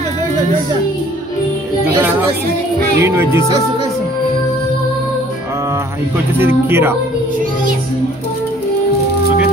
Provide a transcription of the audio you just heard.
Green veggies. ఇంకొచ్చేసి ఇది కీరా. Okay.